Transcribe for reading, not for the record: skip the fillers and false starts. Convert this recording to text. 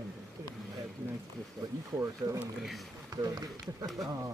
But E-course, everyone's gonna be.